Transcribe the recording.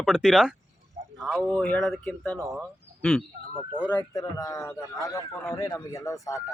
ಪಡ್ತೀರಾ? ನಾವು ಹೇಳೋದಕ್ಕಿಂತನೂ ನಮ್ಮ ಪೌರಾಯುಕ್ತರಾದ ನಾಗಪ್ಪನವರೇ ನಮಗೆಲ್ಲ ಸಹಕಾರ.